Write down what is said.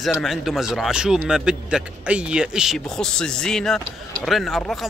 الزلمة عنده مزرعة، شو ما بدك اي إشي بخص الزينة رن على الرقم.